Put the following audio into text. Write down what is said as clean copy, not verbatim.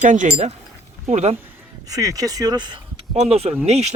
İşkenceyle buradan suyu kesiyoruz. Ondan sonra ne işlem